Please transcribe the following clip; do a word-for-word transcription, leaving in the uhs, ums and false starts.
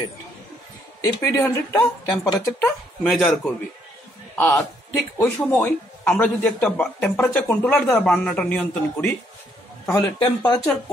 এই পিডি হান্ড্রেডটা টেম্পারেচারটা মেজার করবে। আর ঠিক ওই সময় আমরা যদি একটা টেম্পারেচার কন্ট্রোলার দ্বারা বার্নারটা নিয়ন্ত্রণ করি, তাহলে টেম্পারেচার।